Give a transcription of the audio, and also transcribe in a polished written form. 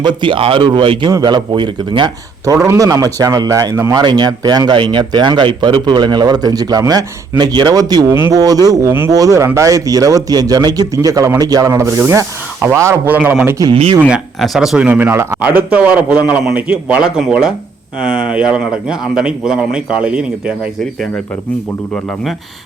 86 ரூபாய்க்கும் விலை போயிருக்குதுங்க. தொடர்ந்து நம்ம சேனலில் இந்த மாதிரிங்க தேங்காய்ங்க, தேங்காய் பருப்பு விலை நிலவரம் தெரிஞ்சுக்கலாமுங்க. இன்னைக்கு 29/9/2025 அன்னைக்கு திங்கக்கிழமை அன்னைக்கு ஏலம் நடந்திருக்குதுங்க. வார புதன்கிழமை அன்னைக்கு லீவுங்க சரஸ்வதி நோம்பினால. அடுத்த வார புதன்கிழமை அன்னைக்கு வழக்கம் போல் ஏலம் நடக்குங்க. அந்த அன்னைக்கு புதன்கிழமை அன்னைக்கு காலையிலேயே நீங்கள் தேங்காய் சரி தேங்காய் பருப்பும் கொண்டுக்கிட்டு வரலாமுங்க.